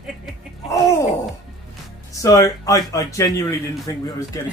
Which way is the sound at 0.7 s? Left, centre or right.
Centre.